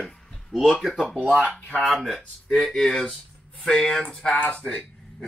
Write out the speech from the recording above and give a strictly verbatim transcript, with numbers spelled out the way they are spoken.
Look at the black cabinets. It is fantastic.